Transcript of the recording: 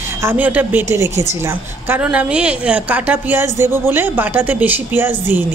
আমি ওটা বেটে রেখেছিলাম, কারণ আমি কাটা পেঁয়াজ দেবো বলে বাটাতে বেশি পেঁয়াজ দিইনি।